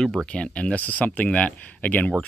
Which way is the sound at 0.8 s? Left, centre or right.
Left.